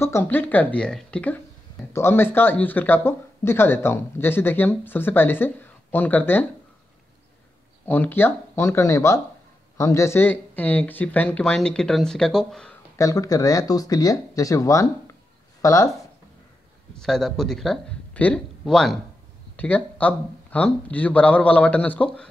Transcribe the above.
Complete कर दिया है, ठीक है। तो अब मैं इसका यूज़ करके आपको दिखा देता हूँ। जैसे देखिए हम सबसे पहले इसे ऑन करते हैं, ऑन किया। ऑन करने के बाद हम जैसे किसी फैन की वाइंडिंग की टर्न संख्या को कैलकुलेट कर रहे हैं तो उसके लिए जैसे 1 प्लस, शायद आपको दिख रहा है, फिर 1, ठीक है। अब हम ये जो बराबर वाला बटन है उसको